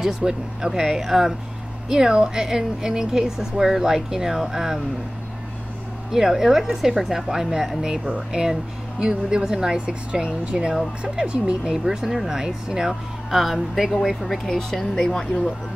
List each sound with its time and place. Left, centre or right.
0.0 s speech: centre
6.1 s speech: centre
13.9 s speech: centre